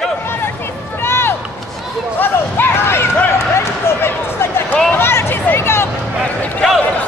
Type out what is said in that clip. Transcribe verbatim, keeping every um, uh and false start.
Come on, Ortiz, let's go! Come on, Ortiz, there you go. Go!